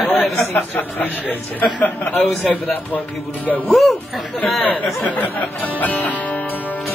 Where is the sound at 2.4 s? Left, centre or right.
Centre.